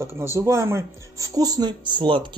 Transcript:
Так называемый вкусный сладкий.